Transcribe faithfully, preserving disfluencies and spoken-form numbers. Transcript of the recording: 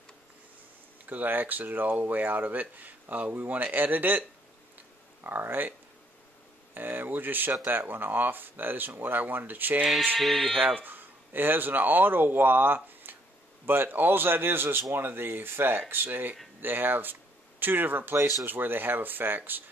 because I exited all the way out of it. Uh, we want to edit it. All right. And we'll just shut that one off. That isn't what I wanted to change. Here you have, it has an auto wah, but all that is is one of the effects. They, they have two different places where they have effects.